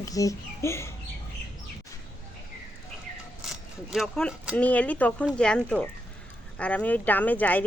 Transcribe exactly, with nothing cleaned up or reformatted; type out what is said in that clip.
কি যখন নিয়ে এলি তখন জ্যান্ত, আর আমি ওই ডামে যাই।